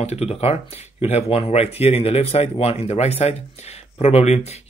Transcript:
To the car. You'll have one right here in the left side, one in the right side. Probably.